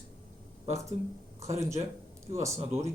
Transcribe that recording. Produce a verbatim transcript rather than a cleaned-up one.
Baktım karınca yuvasına doğru.